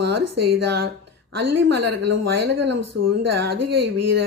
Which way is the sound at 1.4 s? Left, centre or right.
Right.